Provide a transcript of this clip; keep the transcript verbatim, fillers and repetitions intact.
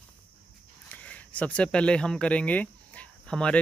सबसे पहले हम करेंगे हमारे।